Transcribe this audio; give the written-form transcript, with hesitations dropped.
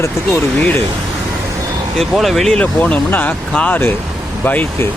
ஒரு வீடு. இது போல் வெளியில் போகணும்னா காரு, பைக்கு.